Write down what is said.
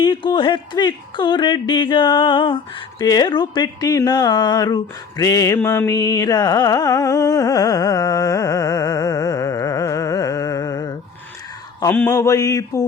నీకు హెత్విక్కు రెడ్డిగా పేరు పెట్టినారు ప్రేమ మీరా. అమ్మ వైపు.